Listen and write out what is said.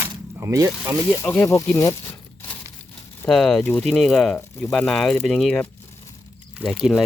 เอาไม่เยอะเอาไม่เยอะเอาแค่พอกินครับ ถ้าอยู่ที่นี่ก็อยู่บ้านนาก็จะเป็นอย่างนี้ครับ อยากกินอะไร